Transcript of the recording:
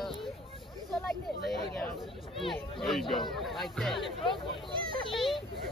So like this. Leg out. Yeah, there you go. Like that.